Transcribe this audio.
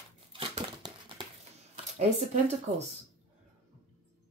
Ace of Pentacles.